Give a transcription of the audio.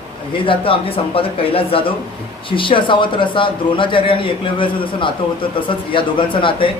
हे जातं आमचे संपादक कैलास जाधव. शिष्य असावा तर असा, द्रोणाचार्य आणि एकलव्याचं जसं नातं होतं तसंच या दोघांचं नातं आहे.